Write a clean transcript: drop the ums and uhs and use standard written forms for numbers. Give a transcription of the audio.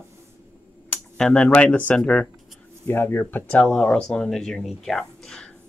And then right in the center, you have your patella, or also known as your kneecap.